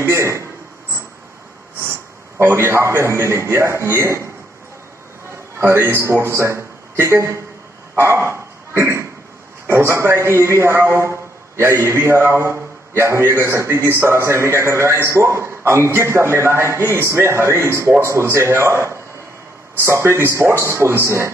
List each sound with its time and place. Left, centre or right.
0.0 s a man's voice: right
1.8 s a man's voice: right
5.6 s a man's voice: right
7.9 s dog: right
9.7 s a man's voice: right